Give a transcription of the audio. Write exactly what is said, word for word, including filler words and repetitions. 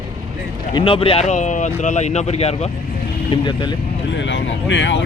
ಇನ್ನೊಬ್ರು ಯಾರೋ ಅಂದ್ರಲ್ಲ, ಇನ್ನೊಬ್ರಿಗೆ ಯಾರಿಗೋ ನಿಮ್ಮ ಜೊತೆಲಿ? ಇಲ್ಲ ಇಲ್ಲ, ಅವನು ಒಬ್ಬನೇ.